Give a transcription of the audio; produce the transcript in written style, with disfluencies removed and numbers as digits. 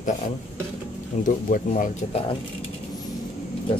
Cetakan untuk buat mal cetakan. Kita